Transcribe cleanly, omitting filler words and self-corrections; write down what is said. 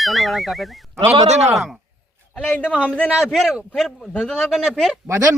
કોના વાળાને કાપે તા? અમારા બધાના વાળામાં. એટલે એને તમે સમજે ના, ફેર ફેર ધંધો સાફ કરીને ફેર. બધાને.